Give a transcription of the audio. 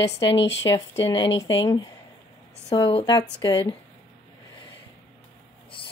Any shift in anything, so that's good.